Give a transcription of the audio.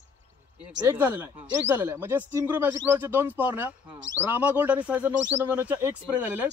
एक झालेला आहे, एक झालेला आहे. म्हणजे steam grow magic फ्लॉवरचे दोन फवारण्या, रामा गोल्ड आणि सायझर 999च्या एक स्प्रे झालेला आहे.